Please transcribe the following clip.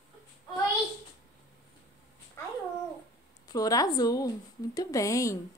Oi. Azul. Flor azul. Muito bem.